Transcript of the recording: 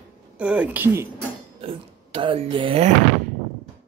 Aqui, talher.